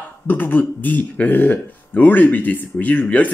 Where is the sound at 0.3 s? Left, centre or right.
Left.